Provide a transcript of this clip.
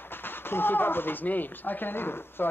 Can't keep up with these names. I can't either. So.